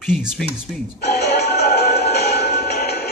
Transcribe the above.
Peace, peace, peace.